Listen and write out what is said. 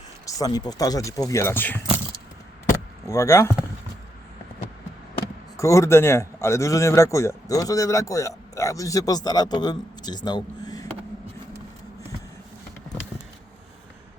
Czasami powtarzać i powielać. Uwaga. Kurde nie, ale dużo nie brakuje. Dużo nie brakuje. Jakbym się postarał, to bym wcisnął.